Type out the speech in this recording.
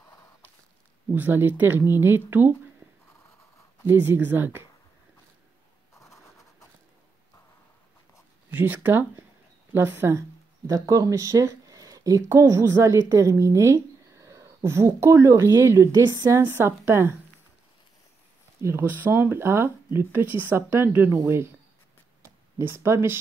Vous allez terminer tous les zigzags jusqu'à la fin. D'accord, mes chers? Et quand vous allez terminer, vous coloriez le dessin sapin. Il ressemble à le petit sapin de Noël. N'est-ce pas, mes chers?